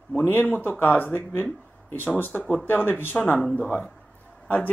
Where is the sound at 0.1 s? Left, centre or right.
Left.